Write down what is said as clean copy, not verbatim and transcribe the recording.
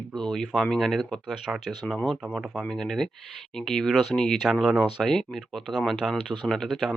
ఇప్పుడు ఈ ఫార్మింగ్ అనేది కొత్తగా స్టార్ట్ చేస్తున్నాము, టమాటా ఫార్మింగ్ అనేది. ఇంక ఈ వీడియోస్ని ఈ ఛానల్లోనే వస్తాయి. మీరు కొత్తగా మన ఛానల్ చూస్తున్నట్లయితే ఛానల్.